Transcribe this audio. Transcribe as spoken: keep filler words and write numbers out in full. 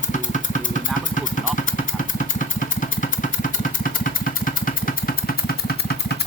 ดูคือน้ำมันขุ่นเนาะครับ